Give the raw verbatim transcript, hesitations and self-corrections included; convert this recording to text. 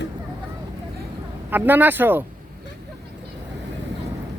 আদনান আসো।